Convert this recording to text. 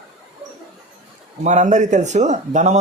మనందరికీ తెలుసు.